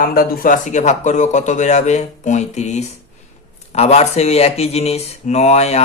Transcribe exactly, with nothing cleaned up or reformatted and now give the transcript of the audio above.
আমরা দুশো আশিকে ভাগ করবো, কত বেরাবে? পঁয়ত্রিশ। আবার সেই ওই একই জিনিস, নয়।